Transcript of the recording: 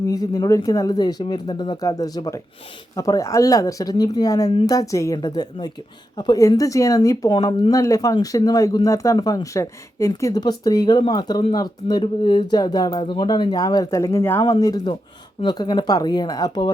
നിന്നോട് എനിക്ക് നല്ല ദേഷ്യം വരുന്നുണ്ടെന്നൊക്കെ ആദർശ് പറയും. അപ്പോൾ പറയും, അല്ല ആദർശേട്ടാ, നീ പിന്നെ ഞാൻ എന്താ ചെയ്യേണ്ടത് എന്ന് ചോദിക്കും. അപ്പോൾ എന്ത് ചെയ്യാനാ, നീ പോകണം, ഇന്നല്ലേ ഫങ്ഷൻ, ഇന്ന് വൈകുന്നേരത്താണ് ഫങ്ഷൻ, എനിക്കിതിപ്പോൾ സ്ത്രീകൾ മാത്രം നടത്തുന്നൊരു ഇതാണ്, അതുകൊണ്ടാണ് ഞാൻ വരത്തത്, അല്ലെങ്കിൽ ഞാൻ വന്നിരുന്നു എന്നൊക്കെ ഇങ്ങനെ പറയുകയാണ്. അപ്പോൾ.